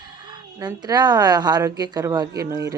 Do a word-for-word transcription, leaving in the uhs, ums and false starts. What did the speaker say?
ನಂತರ ಆರೋಗ್ಯಕರವಾಗಿಯೂ ಇರುತ್ತೆ.